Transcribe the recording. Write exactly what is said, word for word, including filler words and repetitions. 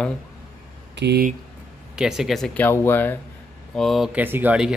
हूँ कि कैसे कैसे क्या हुआ है और कैसी गाड़ी की।